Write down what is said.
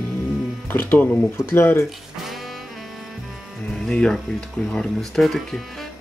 В картонному футлярі. Ніякої такої гарної естетики.